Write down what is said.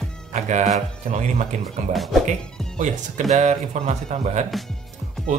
agar channel ini makin berkembang, oke? Oh ya, sekedar informasi tambahan.